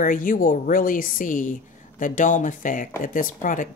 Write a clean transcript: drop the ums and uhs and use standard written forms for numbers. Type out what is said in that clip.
Where you will really see the dome effect that this product